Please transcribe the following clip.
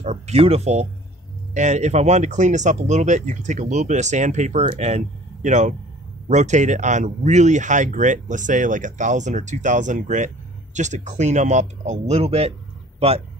are beautiful. And if I wanted to clean this up a little bit, you can take a little bit of sandpaper and, you know, rotate it on really high grit, let's say like 1,000 or 2,000 grit, just to clean them up a little bit. But